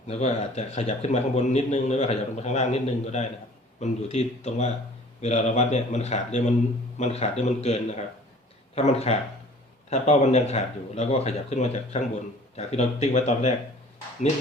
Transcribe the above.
แล้วก็อาจจะขยับขึ้นมาข้างบนนิดนึงหรือว่าขยับลงมาข้างล่างนิดนึงก็ได้นะครับ มันอยู่ที่ตรงว่าเวลาเราวัดเนี่ยมันขาดหรือมันขาดหรือมันเกินนะครับ ถ้ามันขาด ถ้าเป้ามันยังขาดอยู่เราก็ขยับขึ้นมาจากข้างบน จากที่เราติ๊กไว้ตอนแรกนิด